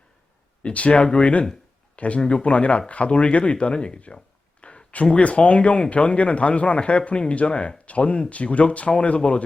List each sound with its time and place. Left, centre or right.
0.6 s speech: left
4.6 s a sound: left
5.1 s speech: left